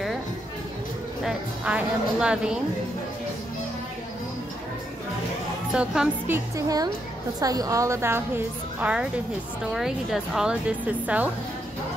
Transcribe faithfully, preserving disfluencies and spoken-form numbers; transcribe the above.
That I am loving. So come speak to him. He'll tell you all about his art and his story. He does all of this himself.